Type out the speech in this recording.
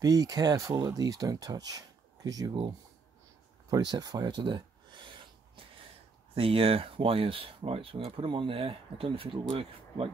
Be careful that these don't touch, because you will probably set fire to the wires. Right, so I'm going to put them on there. I don't know if it'll work like